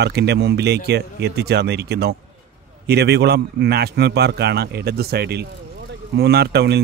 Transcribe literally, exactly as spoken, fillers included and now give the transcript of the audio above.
പാർക്കിന്റെ മുമ്പിലേക്ക് എത്തിച്ചേർന്നിരിക്കുന്നു. ഇരവികുളം നാഷണൽ പാർക്കാണ് ഇടത് സൈഡിൽ. മൂന്നാർ ടൗണിൽ.